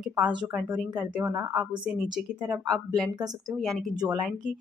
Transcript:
के पास जो कंटूरिंग करते हो ना, आप उसे नीचे की तरफ आप ब्लेंड कर सकते हो, यानी कि जॉ लाइन की।